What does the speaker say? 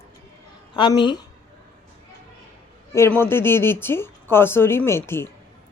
আমি এর মধ্যে দিয়ে দিচ্ছি কসুরি মেথি।